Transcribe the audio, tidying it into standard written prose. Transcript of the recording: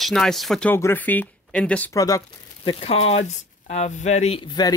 Nice photography in this product. The cards are very, very